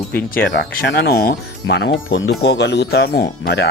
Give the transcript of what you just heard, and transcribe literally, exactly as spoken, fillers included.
చూపించే రక్షణను మనము పొందుకోగలుగుతాము. మరి.